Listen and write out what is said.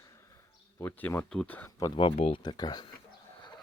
Потім отут по два болтика.